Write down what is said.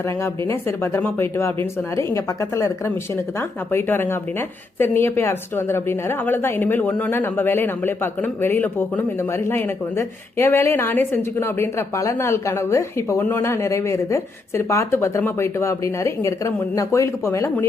வராங்க அப்படின்னு. சரி பத்திரமா போயிட்டு வா அப்படின்னு சொன்னாரு. இங்கே பக்கத்தில் இருக்கிற மிஷினுக்கு தான் நான் போயிட்டு வரேங்க அப்படின்னு. சரி நீயே போய் அரைச்சிட்டு வந்துரு அப்படின்னாரு. அவ்வளோதான், இனிமேல் ஒன்று ஒன்றா நம்ம வேலையை நம்மளே பார்க்கணும், வெளியில போகணும். இந்த மாதிரிலாம் எனக்கு வந்து என் வேலையை நானே செஞ்சுக்கணும் அப்படின்ற பல நாள் கனவு இப்போ ஒன்று ஒன்றா நிறைவேறுது. சரி பார்த்து பத்திரமா போயிட்டு வா அப்படின்னாரு. இங்கே இருக்கிற நான் கோயிலுக்கு போவேன், முனி.